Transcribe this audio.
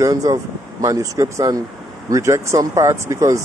Of manuscripts and reject some parts because